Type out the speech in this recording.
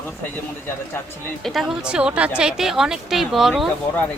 সাইজের মধ্যে যারা চাচ্ছিলেন, এটা হচ্ছে ওটার চাইতে অনেকটাই বড়। বড়। আর।